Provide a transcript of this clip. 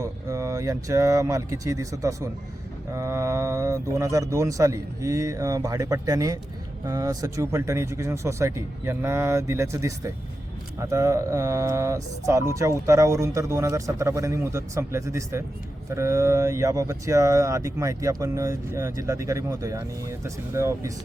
यांच्या मालकीची दिसत असून 2002 साली ही भाडेपट्ट्याने सचिव फलटण एज्युकेशन सोसायटी यांना दिल्याचं दिसतंय. आता चालूच्या उतारावरून तर 2017पर्यंत ही मुदत संपल्याचं दिसतंय. तर याबाबतची अधिक माहिती आपण जिल्हाधिकारी महोदय आणि तहसीलदार ऑफिस.